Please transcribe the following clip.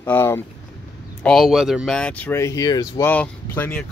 All-weather mats right here as well. Plenty of